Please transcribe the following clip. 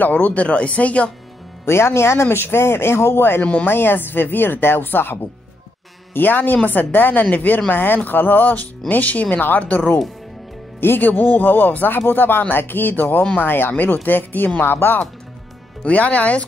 العروض الرئيسية. ويعني أنا مش فاهم إيه هو المميز في فير ده وصاحبه. يعني ما صدقنا ان فير مهان خلاص مشي من عرض ال Raw، يجيبوه هو وصاحبه. طبعا أكيد هم هيعملوا tag team مع بعض. ويعني عايز.